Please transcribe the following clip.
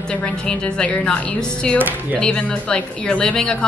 Different changes that you're not used to, and even with like your living.